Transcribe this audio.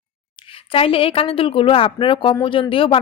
চাইলে এই কানের দুলগুলো আপনারা কম ওজন দিয়েও।